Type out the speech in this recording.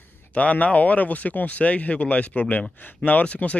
Tá? Na hora você consegue regular esse problema. Na hora você consegue.